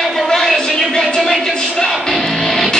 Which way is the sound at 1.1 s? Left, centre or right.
Centre.